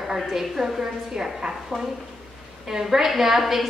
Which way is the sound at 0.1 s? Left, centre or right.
Centre.